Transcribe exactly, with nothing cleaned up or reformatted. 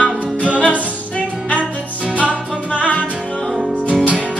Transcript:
I'm gonna sing at the top of my lungs.